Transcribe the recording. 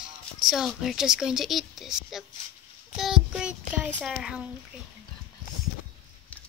So we're just going to eat this. The great guys are hungry.